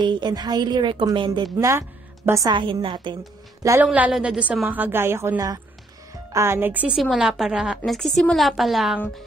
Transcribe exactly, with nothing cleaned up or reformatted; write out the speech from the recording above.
And highly recommended na basahin natin. Lalong-lalo na doon sa mga kagaya ko na uh, nagsisimula para, nagsisimula pa lang.